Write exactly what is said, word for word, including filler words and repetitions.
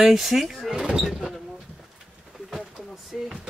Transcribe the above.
Ici. Tu dois commencer.